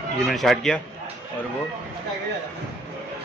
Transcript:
ये मैंने स्टार्ट किया और वो।